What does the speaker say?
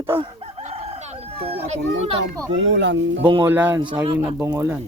Ito. Bungulan. Bungolan, saging na bungolan.